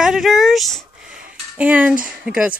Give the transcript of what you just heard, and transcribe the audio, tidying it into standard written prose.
Predators. And the goats